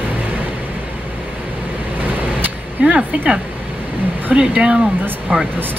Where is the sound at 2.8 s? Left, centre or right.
Right.